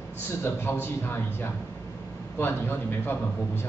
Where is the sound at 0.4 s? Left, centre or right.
Left.